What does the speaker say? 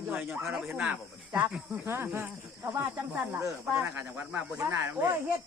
เมื่อยย้อนพาเราไปเห็นหน้าบ่บัดนี้ จัก ก็ว่าจังซั่นล่ะ เด้อพัฒนาการจังหวัดมาบ่เห็นหน้านำเด้ โอ้ยเฮ็ด